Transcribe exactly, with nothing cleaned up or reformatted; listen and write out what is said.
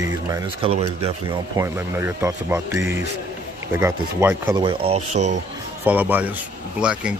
These, man, this colorway is definitely on point. Let me know your thoughts about these. They got this white colorway also, followed by this black and